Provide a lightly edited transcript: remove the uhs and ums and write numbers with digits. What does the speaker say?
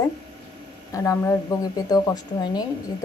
আর আমরা বগি পেতেও কষ্ট হয়নি, যেহেতু।